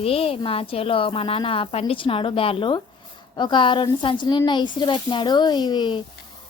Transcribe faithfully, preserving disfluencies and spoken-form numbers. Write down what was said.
ఇవి మా చేలో మా నాన్న పండించినాడు బ్యాళ్ళు. ఒక రెండు సంచులు నిన్న ఇసిరి పెట్టినాడు. ఇవి.